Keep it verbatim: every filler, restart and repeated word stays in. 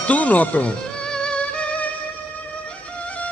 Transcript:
નહોતું.